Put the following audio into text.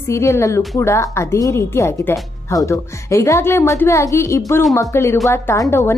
ಸೀರಿಯಲ್ನಲ್ಲೂ ಕೂಡ ಅದೇ ರೀತಿ ಆಗಿದೆ. ಹೌದು, ಈಗಾಗಲೇ ಮದುವೆ ಆಗಿ ಇಬ್ಬರು ಮಕ್ಕಳಿರುವ ತಾಂಡವನ್ನ.